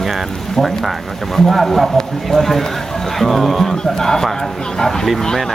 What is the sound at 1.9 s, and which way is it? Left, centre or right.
Speech, centre.